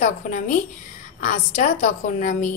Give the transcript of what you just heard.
তখন আমি আঁচটা তখন আমি